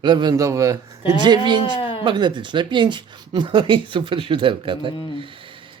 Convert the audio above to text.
Lewendowe 9, magnetyczne 5, no i super siódełka, tak?